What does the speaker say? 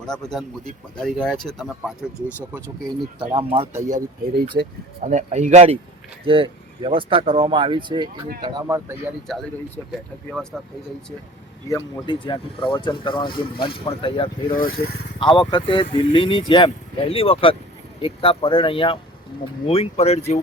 વડાપ્રધાન મોદી પધારી રહ્યા છે. તમે પાછળ જોઈ શકો છો કે એની તડામાર તૈયારી થઈ રહી છે અને અહીંગાડી જે વ્યવસ્થા કરવામાં આવી છે એની તડામાર તૈયારી ચાલી રહી છે. બેઠક વ્યવસ્થા થઈ રહી છે. પીએમ મોદી જ્યાંથી પ્રવચન કરવાનો જે મંચ પણ તૈયાર થઈ રહ્યો છે. આ વખતે દિલ્હીની જેમ પહેલી વખત એકતા પરેડ અહીંયા મૂવિંગ પરેડ જેવું.